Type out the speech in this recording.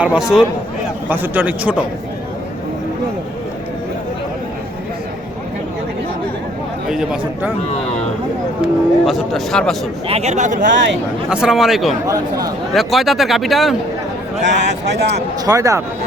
আর বাছুরটা অনেক ছোট। এই যে বাছুরটা, বাছুরটা ষাঁড় বাছুর। একের বাছুর ভাই। আসসালামু আলাইকুম। এটা কয় দাঁতের গাভীটা? 6 দাঁত।